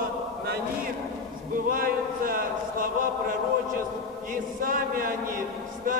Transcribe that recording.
На них сбываются слова пророчеств, и сами они стали.